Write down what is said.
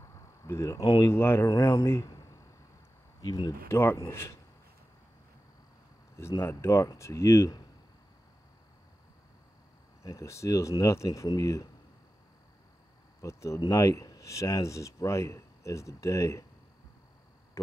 Be the only light around me, even the darkness is not dark to you and conceals nothing from you. But the night shines as bright as the day.